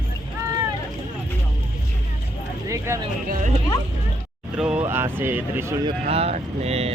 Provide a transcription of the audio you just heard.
મિત્રો, આ છે ત્રિશુળીયો ઘાટ ને.